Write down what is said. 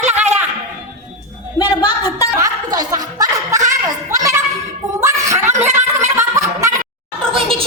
लगाया। मेरे बाप हत्ता बाप को ऐसा हत्ता हत्ता है, मेरा कुंभा हराम है, मेरे बाप को हत्ता डॉक्टर को इंजेक्शन।